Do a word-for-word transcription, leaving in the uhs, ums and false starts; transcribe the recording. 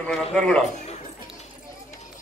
అందరూ కూడా.